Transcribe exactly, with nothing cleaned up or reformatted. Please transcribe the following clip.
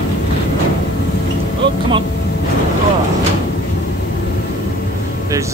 Oh, come on. Oh. There's